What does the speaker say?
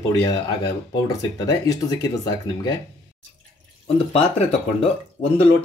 ಪುಡಿ ಆಗ ಪೌಡ್ರ್ ಸಿಗ್ತದೆ. ಇಷ್ಟು ಸಿಕ್ಕಿದ್ರೆ ಸಾಕು ನಿಮಗೆ. ಒಂದು ಪಾತ್ರೆ ತಗೊಂಡು ಒಂದು ಲೋಟ.